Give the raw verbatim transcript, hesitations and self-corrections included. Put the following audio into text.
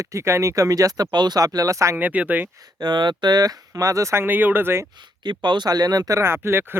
ठिकाणी कमी जास्त पाऊस आपल्याला सांगण्यात येत आहे. तर माझं सांगणं एवढंच आहे की पाऊस आल्यानंतर आपल्या खर.